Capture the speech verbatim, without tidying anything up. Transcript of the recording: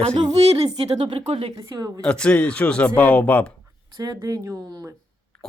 Оно вырастет, оно прикольное, красивое будет. А це що за це- баобаб? Це аденіуми.